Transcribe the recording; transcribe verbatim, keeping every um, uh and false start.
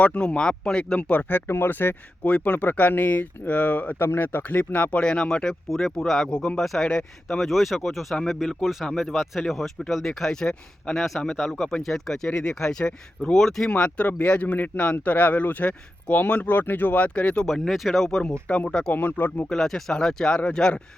પ્લોટનું માપ પણ એકદમ પરફેક્ટ મળશે. કોઈ પણ પ્રકારની અ, તમને તકલીફ ના પડે એના માટે પૂરેપૂરા. આ ઘોઘંબા સાઈડે તમે જોઈ શકો છો, સામે બિલકુલ સામે જ વાત્સલ્ય હોસ્પિટલ દેખાય છે અને આ સામે તાલુકા પંચાયત કચેરી દેખાય છે. રોડથી માત્ર બે જ મિનિટના અંતરે આવેલું છે. કોમન પ્લોટની જો વાત કરીએ તો બંને છેડા ઉપર મોટા મોટા કોમન પ્લોટ મૂકેલા છે. સાડા ચાર હજાર.